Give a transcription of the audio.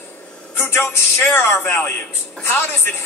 Who don't share our values. How does it